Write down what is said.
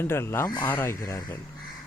என்றெல்லாம் ஆராய்கிறார்கள்.